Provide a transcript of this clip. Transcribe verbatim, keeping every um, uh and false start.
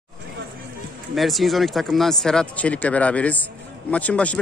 Mersin yüz on iki takımdan Serhat Çelik'le beraberiz. Maçın başı.